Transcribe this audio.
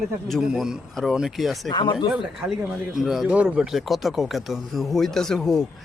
জুম্মন, আরো অনেকেই আছে এখানে। আমরা দৌড় বেটে কথা কও কত হইতাছে হোক।